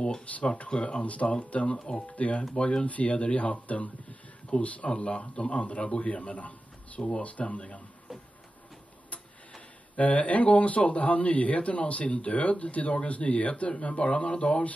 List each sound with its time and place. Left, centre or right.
0.2 s speech: left
0.7 s speech: left
1.8 s speech: left
2.1 s speech: left
2.5 s speech: left
2.9 s speech: left
4.8 s speech: left
7.0 s speech: left
7.2 s speech: left
9.9 s speech: left
13.7 s speech: left